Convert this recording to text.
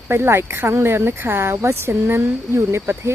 ไปหลายครั้งแล้วนะคะ ว่าฉันนั้นอยู่ในประเทศ